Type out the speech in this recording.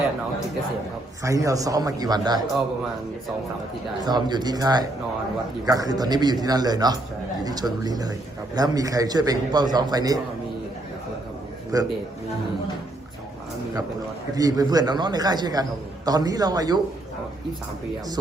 น้องจิตเกษมครับ ไฟต์นี้เราซ้อมมากี่วันได้ ก็ประมาณ2-3อาทิตย์ได้ ซ้อมอยู่ที่ค่าย นอนวัดยิม ก็คือตอนนี้ไปอยู่ที่นั่นเลยเนาะ ใช่ อยู่ที่ชลบุรีเลย ครับ แล้วมีใครช่วยเป็นคู่เป้าซ้อมไฟต์นี้ ก็มีหลายคนครับ เพิ่ม มีเดชมีสองฟ้ามี ครับ เป็นวัด พี่ๆเพื่อนๆน้องๆในค่ายช่วยกัน ตอนนี้เราอายุ 23 ปีครับ